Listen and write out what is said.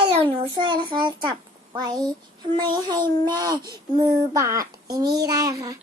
เราหนูช่วยนะคะ จับไว้ไม่ให้แม่มือบาดไอ้นี่ได้ค่ะ